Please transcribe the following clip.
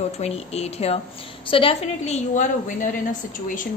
28 here. So definitely you are a winner in a situation.